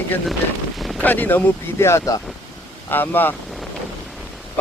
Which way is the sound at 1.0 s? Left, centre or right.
Left.